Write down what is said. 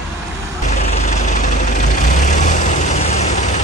(no speech)